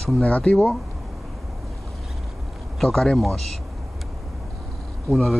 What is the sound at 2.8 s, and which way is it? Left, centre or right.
Speech, centre.